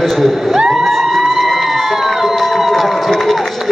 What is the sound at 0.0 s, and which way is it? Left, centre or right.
Speech, centre.